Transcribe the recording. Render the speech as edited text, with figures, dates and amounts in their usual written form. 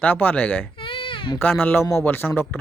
ताप आलाय काय? मग कानाला लाव मोबाईल, सांग डॉक्टर.